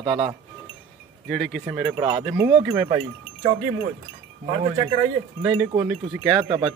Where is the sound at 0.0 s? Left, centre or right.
Right.